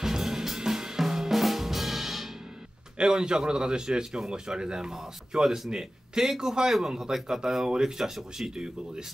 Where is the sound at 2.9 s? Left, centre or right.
Right.